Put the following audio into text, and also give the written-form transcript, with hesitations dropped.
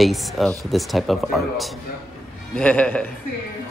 Face of this type of art.